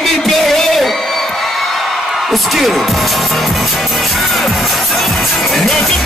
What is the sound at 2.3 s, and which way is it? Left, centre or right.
Speech, centre.